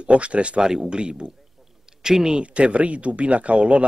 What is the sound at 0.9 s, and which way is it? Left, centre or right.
Speech, right.